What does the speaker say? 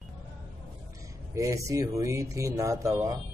ऐसी हुई थी नातवा।